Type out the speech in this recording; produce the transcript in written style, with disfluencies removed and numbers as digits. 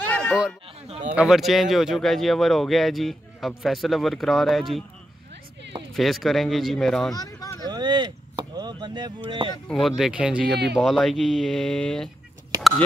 और over change हो चुका है जी, ओवर हो गया है जी। अब फैसल ओवर करा रहा है जी, फेस करेंगे जी मेहरान। वो देखें जी, अभी बॉल आएगी ये।